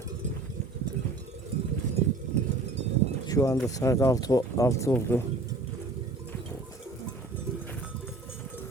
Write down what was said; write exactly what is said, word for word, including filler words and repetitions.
Şu anda saat altı, altı oldu.